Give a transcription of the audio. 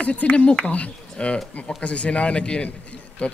Sinne mukaan? Mä pakkasin siinä ainakin.